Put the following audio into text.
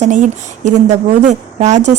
இருந்தபோது ராஜ.